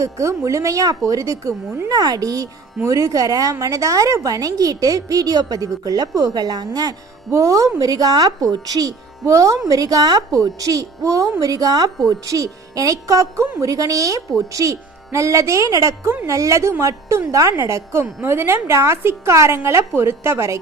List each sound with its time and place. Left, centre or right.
0.0 s speech: right
1.9 s speech: right
7.3 s speech: right